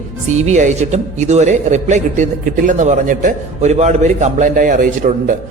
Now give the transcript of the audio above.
CV അയച്ചിട്ടും ഇതുവരെ reply കിട്ടില്ലെന്ന് പറഞ്ഞിട്ട് ഒരുപാട് പേര് കംപ്ലൈന്റായി അറിയിച്ചിട്ടുണ്ട്.